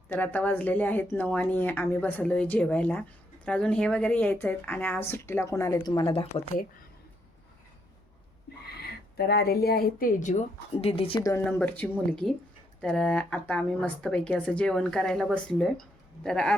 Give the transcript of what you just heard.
तर आता वाजलेले आहेत 9 आणि आम्ही बसलो आहे जेवायला. तर अजून हे वगैरे यायचं आहेत आणि आज सुट्टीला कोणाला तुम्हाला दाखवते. तर आलेली आहे तेजू, दिदीची 2 नंबरची मुलगी. तर आता आम्ही मस्तपैकी असं जेवण करायला बसलो आहे. तर.